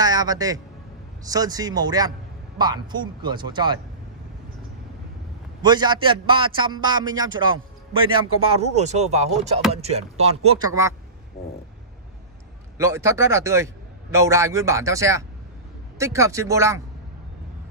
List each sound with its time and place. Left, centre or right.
0.0 s a man's voice: centre
5.6 s speech: centre
12.7 s speech: centre